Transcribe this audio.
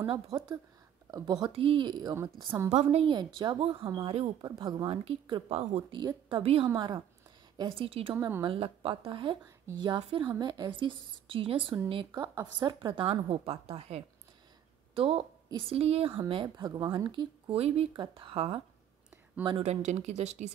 बहुत बहुत ही मतलब संभव नहीं है। जब हमारे ऊपर भगवान की कृपा होती है तभी हमारा ऐसी चीज़ों में मन लग पाता है या फिर हमें ऐसी चीज़ें सुनने का अवसर प्रदान हो पाता है। तो इसलिए हमें भगवान की कोई भी कथा मनोरंजन की दृष्टि से।